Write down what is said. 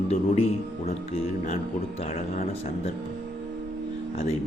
இந்த நொடி உனக்கு நான் கொடுத்த அழகான சந்தர்ப்பம். அதை.